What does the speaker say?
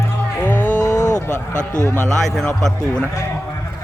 โอ้ ประตูมาหลายแท้เนาะ ประตูนะ